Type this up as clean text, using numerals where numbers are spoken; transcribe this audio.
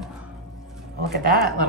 Look at that little.